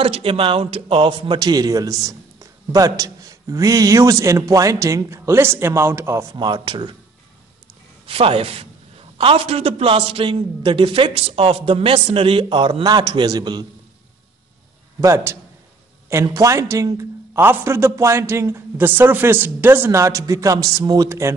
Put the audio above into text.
Amount of materials, but we use in pointing less amount of mortar. 5. After the plastering, the defects of the masonry are not visible. But in pointing, after the pointing, the surface does not become smooth and